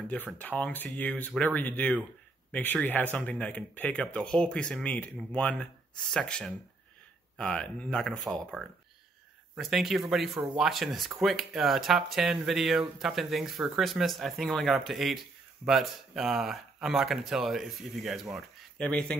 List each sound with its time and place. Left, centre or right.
0.4 s speech: left
9.6 s speech: centre
18.8 s speech: centre